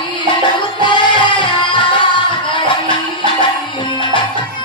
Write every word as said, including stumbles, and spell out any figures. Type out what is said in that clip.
रुत आ गई।